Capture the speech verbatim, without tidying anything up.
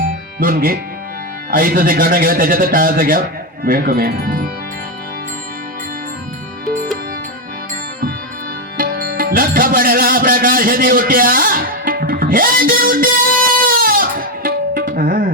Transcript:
दोन घे. आईचं ते गाणं घ्या, त्याच्यात टाळाचं घ्या, वेळ कमी आहे. लख पडला प्रकाश दिवट्या, हे दिवट्या.